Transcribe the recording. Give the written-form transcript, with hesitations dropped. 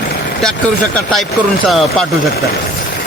Tag करू शकता, type करून पाठवू शकता.